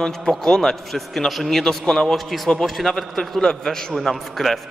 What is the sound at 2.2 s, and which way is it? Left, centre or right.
A man's voice, centre.